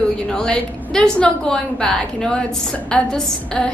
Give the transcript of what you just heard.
You know, like there's no going back, you know. It's this